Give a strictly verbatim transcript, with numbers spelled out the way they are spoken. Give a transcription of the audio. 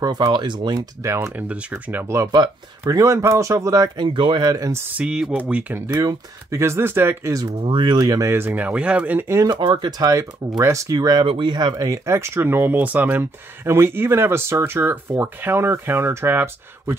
Profile is linked down in the description down below. But we're gonna go ahead and pile shuffle the deck and go ahead and see what we can do, because this deck is really amazing now. We have an in-archetype Rescue Rabbit, we have an extra normal summon, and we even have a searcher for counter counter traps, which